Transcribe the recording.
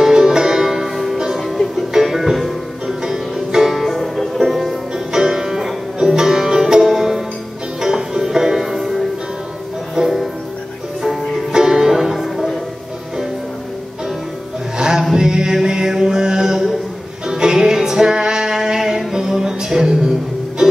I've been in love a time or two.